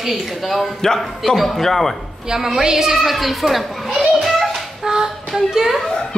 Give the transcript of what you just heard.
Kregen dan. Ja, kom, dan gaan we. Ja, maar moet je eerst even mijn telefoon aanpakken. Ah, dank je.